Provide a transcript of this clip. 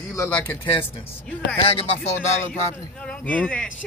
You look like intestines. Can I get my $4, Poppy? No, don't get that shit.